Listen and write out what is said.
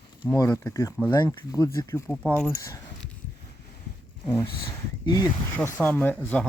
Море таких маленьких гудзиків попалось. Ось. І що саме.